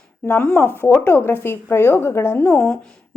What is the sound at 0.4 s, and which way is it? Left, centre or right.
A woman's voice, left.